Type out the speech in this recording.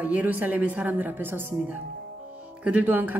예루살렘의 사람들 앞에 섰습니다. 그들 또한.